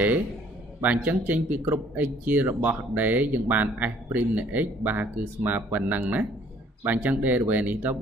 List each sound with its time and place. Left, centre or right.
0.7 s a man's voice: right